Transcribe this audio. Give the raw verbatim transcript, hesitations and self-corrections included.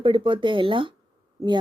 పడిపోతే ఎలా? మీ